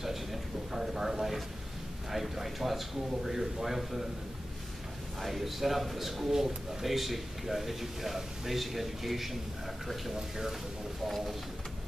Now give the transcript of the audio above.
Such an integral part of our life. I taught school over here at Royalton. And I set up the school basic education curriculum here for Little Falls.